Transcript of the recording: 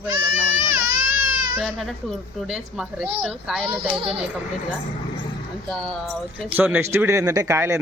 ఉన్నాం అనమాట. సో ఏంటంటే 2 డేస్ మాకు రెస్ట్. కాయలు అయితే అయిపోయినాయి కంప్లీట్గా. ఇంకా వచ్చేసి so next video ఏంటంటే కాయలు.